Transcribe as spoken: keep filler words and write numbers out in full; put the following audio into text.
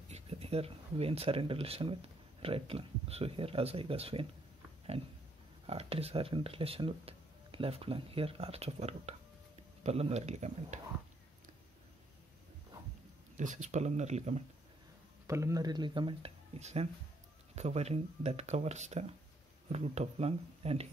Here veins are in relation with right lung. So here azygos vein, and arteries are in relation with left lung. Here arch of aorta. Pulmonary ligament. This is pulmonary ligament. Pulmonary ligament is an covering that covers the root of lung, and